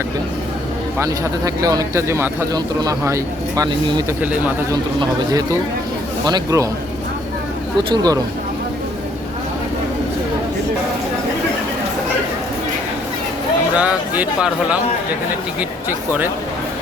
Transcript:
রাখবেন। পানি সাথে থাকলে অনেকটা যে মাথা যন্ত্রণা হয়, পানি নিয়মিত খেলে মাথা যন্ত্রণা হবে, যেহেতু অনেক গরম, প্রচুর গরম। আমরা গেট পার হলাম যেখানে টিকিট চেক করে।